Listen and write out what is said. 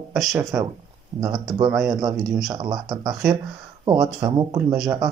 الشفوي. غتبعوا معايا هاد la vidéo ان شاء الله حتى الأخير وغتفهموا كل ما جاء.